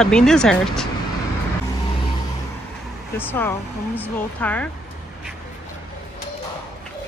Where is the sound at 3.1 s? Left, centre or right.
Centre.